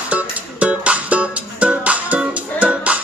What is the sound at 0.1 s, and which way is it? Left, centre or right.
Music, right.